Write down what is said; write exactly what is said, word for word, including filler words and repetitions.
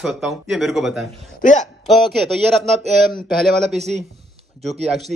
होता हूँ, ये मेरे को बताएं। तो या ओके, तो ये रहा अपना पहले वाला पीसी जो कि एक्चुअली।